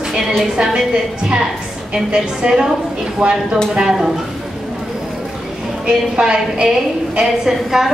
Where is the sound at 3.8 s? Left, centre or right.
Centre.